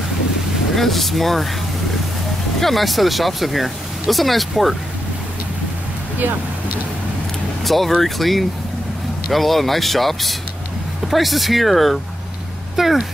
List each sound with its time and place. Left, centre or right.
0.7 s speech: centre
2.6 s speech: centre
7.6 s speech: centre